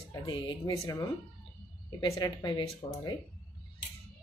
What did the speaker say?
అది ఎగ్ మిశ్రమం ఈ పెసరట్టుపై వేసుకోవాలి.